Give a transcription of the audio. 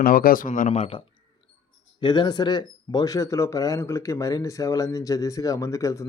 అవకాశం ఉందన్నమాట. ఏదైనా సరే భవిష్యత్తులో ప్రయాణికులకి మరిన్ని సేవలు అందించే దిశగా ముందుకెళ్తుంది.